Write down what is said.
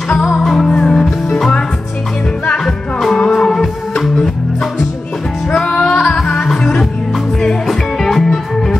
On, heart's ticking like a bomb. Don't you even try to defuse it.